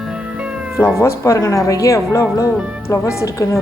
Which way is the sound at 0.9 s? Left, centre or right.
Left.